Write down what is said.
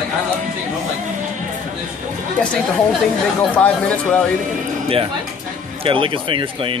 He has to eat the whole thing, then go 5 minutes without eating it? Yeah. Got to lick his fingers clean.